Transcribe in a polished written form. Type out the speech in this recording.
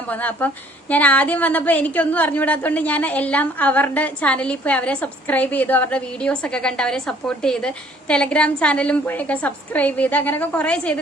പോകുന്നത്. അപ്പം ഞാൻ ആദ്യം വന്നപ്പോൾ എനിക്കൊന്നും അറിഞ്ഞുകൂടാത്തതുകൊണ്ട് ഞാൻ എല്ലാം അവരുടെ ചാനലിൽ പോയി അവരെ സബ്സ്ക്രൈബ് ചെയ്തു, അവരുടെ വീഡിയോസൊക്കെ കണ്ട് അവരെ സപ്പോർട്ട് ചെയ്ത്, ടെലഗ്രാം ചാനലും പോയൊക്കെ സബ്സ്ക്രൈബ് ചെയ്ത്, അങ്ങനെയൊക്കെ കുറേ ചെയ്ത്.